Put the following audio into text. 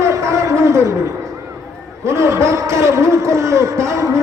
তারও ভুল ধরবে, কোন বক্তারে ভুল করলে তাও ভুল।